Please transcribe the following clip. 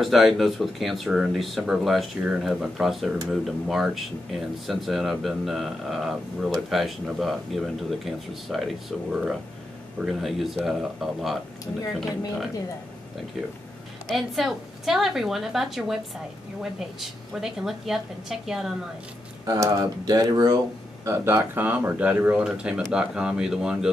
Was diagnosed with cancer in December of last year and had my prostate removed in March, and since then I've been really passionate about giving to the Cancer Society. So we're going to use that a lot in the coming You're a good man time. to do that. Thank you. And so tell everyone about your website, your webpage, where they can look you up and check you out online. DaddyReal.com or DaddyRealEntertainment.com, either one goes.